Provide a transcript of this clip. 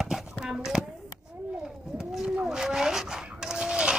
ថា1 1។